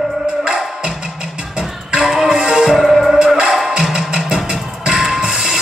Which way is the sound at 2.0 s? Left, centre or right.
Centre.